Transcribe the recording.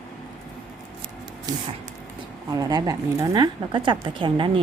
นี่ค่ะ พอเราได้แบบนี้แล้วนะ เราก็จับตะแคงด้านนี้